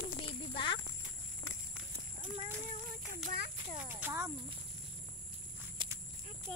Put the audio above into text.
Baby back? Mommy, want the butter. Come.